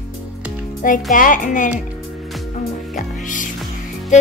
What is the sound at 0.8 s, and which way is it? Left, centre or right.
Speech, left.